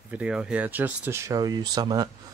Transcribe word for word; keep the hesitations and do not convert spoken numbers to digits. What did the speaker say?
Video here just to show you something.